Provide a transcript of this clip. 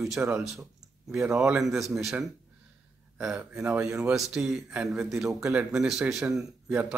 Future also. We are all in this mission. In our university and with the local administration, we are